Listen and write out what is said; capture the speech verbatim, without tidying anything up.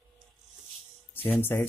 Same side.